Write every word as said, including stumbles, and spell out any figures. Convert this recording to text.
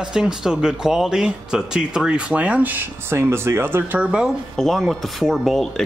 Still good quality. It's a T three flange, same as the other turbo, along with the four bolt.